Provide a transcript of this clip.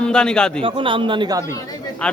আমদানি গাদি। তখন আমদানি গাদি। আর।